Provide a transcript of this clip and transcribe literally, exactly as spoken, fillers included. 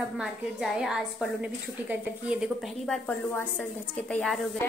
अब मार्केट जाए। आज पल्लू ने भी छुट्टी कर रखी है। देखो पहली बार पल्लू आज सज धज के तैयार हो गए।